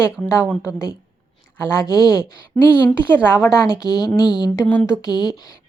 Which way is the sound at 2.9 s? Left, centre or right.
Left.